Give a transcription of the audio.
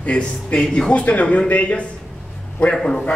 Y justo en la unión de ellas voy a colocar.